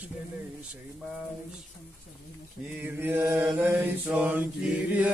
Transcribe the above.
Ελέησε ημάς. Κύριε ελέησον, Κύριε.